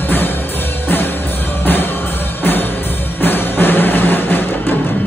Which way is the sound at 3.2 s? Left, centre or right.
Left.